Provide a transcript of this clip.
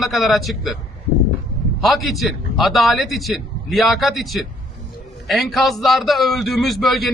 Kadar açıktır. Hak için, adalet için, liyakat için enkazlarda öldüğümüz bölgenin